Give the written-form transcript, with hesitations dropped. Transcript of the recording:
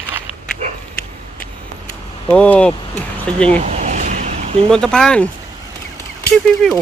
โอ้จะยิง ยิงบนสะพาน ปิ้วปิ้วปิ้ว